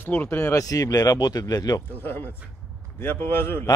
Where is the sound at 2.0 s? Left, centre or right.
Left.